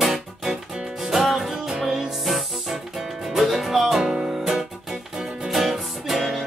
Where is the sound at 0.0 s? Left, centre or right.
Centre.